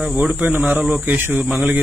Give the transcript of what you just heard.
ఓడిపోయిన నారా లోకేష్ మంగళగిరి.